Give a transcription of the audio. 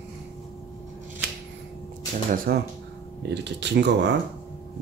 잘라서 이렇게 긴 거와.